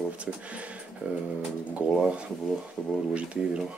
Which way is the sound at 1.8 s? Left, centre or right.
Right.